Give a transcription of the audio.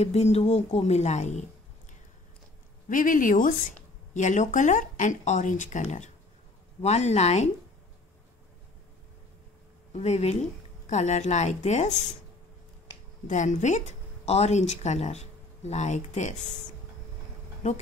बिंदुओं को मिलाइए। We will use yellow color and orange color. One line we will color like this, then with orange color like this. Look.